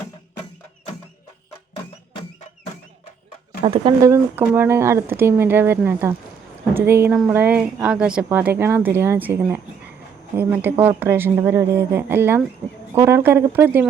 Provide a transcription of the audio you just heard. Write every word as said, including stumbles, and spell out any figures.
അത് കണ്ട് നിൽക്കുമ്പോഴാണ് അടുത്ത ടീമിന്റെ വരുന്നത് കേട്ടോ. അത് ഈ നമ്മുടെ ആകാശപ്പാതയൊക്കെയാണ് അതിൽ കാണിച്ചിരിക്കുന്നത്. ഈ മറ്റേ കോർപ്പറേഷന്റെ പരിപാടിയൊക്കെ എല്ലാം കുറേ ആൾക്കാർക്ക് പ്രതിമ.